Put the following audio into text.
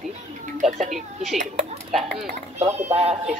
nggak bisa diisi. Nah, setelah kita